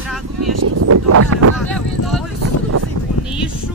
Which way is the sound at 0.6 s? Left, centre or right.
Right.